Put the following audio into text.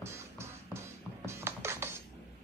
(no speech)